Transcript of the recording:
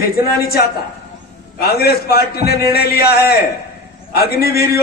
भेजना नहीं चाहता। कांग्रेस पार्टी ने निर्णय लिया है, अग्निवीर।